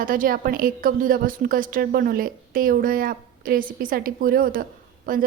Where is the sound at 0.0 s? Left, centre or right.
Right.